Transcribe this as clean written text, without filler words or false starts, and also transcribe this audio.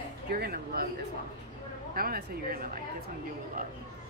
You're gonna love this one. That one I said you're gonna like. This one you will love.